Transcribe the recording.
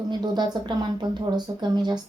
तुम्ही दुधाचं प्रमाण पण थोडंसं कमी जास्त.